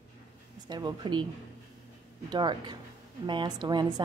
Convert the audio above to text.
He's got a real pretty dark mask around his